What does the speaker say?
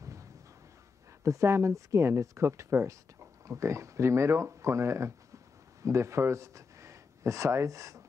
The salmon skin is cooked first. Okay. Primero, con the first size.